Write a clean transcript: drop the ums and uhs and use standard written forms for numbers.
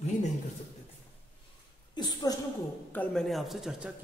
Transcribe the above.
भी नहीं कर सकते थे। इस प्रश्न को कल मैंने आपसे चर्चा की।